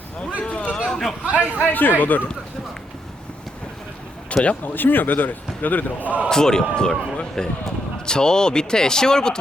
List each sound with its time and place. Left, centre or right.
0.4 s a sound: left
0.9 s chatter: centre
1.2 s speech: right
1.7 s a man's voice: left
4.6 s a man's voice: left
6.2 s speech: centre